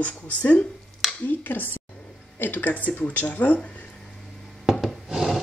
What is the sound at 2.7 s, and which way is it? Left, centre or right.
Speech, left.